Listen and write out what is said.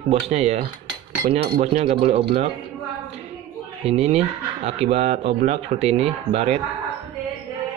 Bosnya ya, pokoknya bosnya nggak boleh oblak. Ini nih akibat oblak seperti ini, baret.